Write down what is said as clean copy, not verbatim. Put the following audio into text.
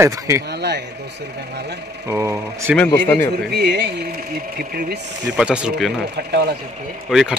माला है 200 रुपये माला। ओ, सीमेंट बस्ता नहीं होता है? ये 50 रुपीज। ये 50 रुपये ना? खट्टा वाला चुरपी है। और ये।